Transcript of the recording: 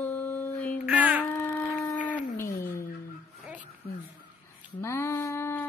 Mami. Mami.